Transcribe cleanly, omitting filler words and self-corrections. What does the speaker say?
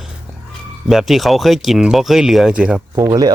แบบที่เขาเคยกินบ่เคยเหลือจั่งซี้ครับ ผมก็เลย